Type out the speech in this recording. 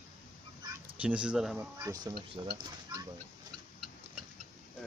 Şimdi sizlere hemen göstermek üzere buradayım.